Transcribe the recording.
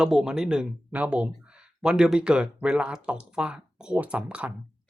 ระบุมานิดนึงนะครับผม วันเดือนปีเกิดเวลาตกฟากโคตรสำคัญ